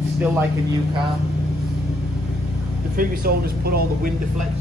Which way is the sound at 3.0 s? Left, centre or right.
Right.